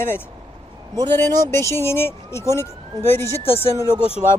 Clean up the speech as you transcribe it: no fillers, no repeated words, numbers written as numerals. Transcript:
Evet. Burada Renault 5'in yeni ikonik böyle rigid tasarımı logosu var.